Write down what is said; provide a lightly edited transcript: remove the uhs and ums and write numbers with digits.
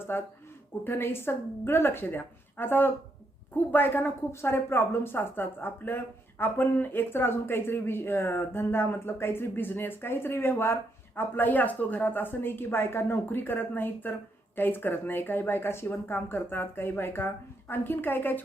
असतात, कुठं नाही, सगळं लक्ष द्या. आता खूप बायकांना खूप सारे प्रॉब्लेम्स असतात. आपलं आपण एकतर अजून काहीतरी धंदा, मतलब काहीतरी बिझनेस, काहीतरी व्यवहार आपलाही असतो घरात. असं नाही की बायका नोकरी करत नाहीत तर काहीच करत नाही. काही बायका शिवणकाम करतात, काही बायका आणखीन काय काय.